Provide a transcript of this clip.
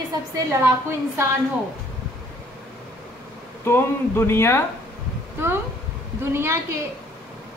सबसे लड़ाकू इंसान हो। तुम दुनिया। तुम दुनिया के।